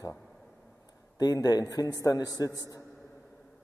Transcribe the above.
Den, der in Finsternis sitzt.